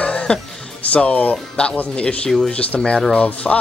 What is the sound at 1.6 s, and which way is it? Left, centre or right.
Speech, left.